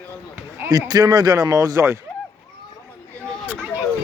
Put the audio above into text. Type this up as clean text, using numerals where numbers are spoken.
İttirmeden ama Ozay.